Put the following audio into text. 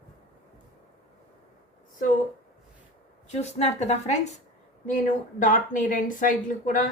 So చూస్తున్నారు కదా friends, నేను డాట్ని రెండు సైడ్లు కూడా.